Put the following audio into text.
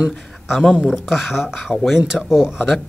Ama murqaha haweenta oo adag.